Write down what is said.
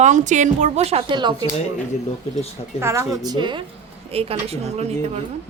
Long chain পরবো, সাথে লকেট। এই যে লকেটের সাথে তারা হচ্ছে এই কালেকশনগুলো নিতে পারবেন।